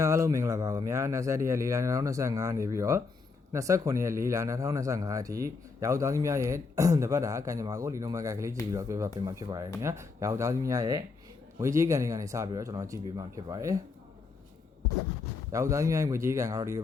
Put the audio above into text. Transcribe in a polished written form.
အားလုံးမင်္ဂလာပါခင်ဗျာ။21ရက်4လ2025နေပြီးတော့29ရက်4လ2025အထိရာဟုသားသမီးများရဲ့တပတ်တာကံကြမ္မာကိုလီနိုမကကလေးကြည့်ပြီးတော့ပြောပြပေးမှာဖြစ်ပါတယ်ခင်ဗျာ။ရာဟုသားသမီးများရဲ့ငွေကြေးကံတွေကနေစပြီးတော့ကျွန်တော်ကြည့်ပေးမှာဖြစ်ပါတယ်။ရာဟုသားသမီးများရဲ့ငွေကြေးကံကတော့ဒီ